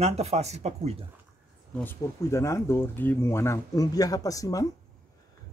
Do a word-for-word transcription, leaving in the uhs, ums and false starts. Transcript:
Nan ta fásil pa kuida. Nos por kuida nan dor di muha nan un biaha pa siman.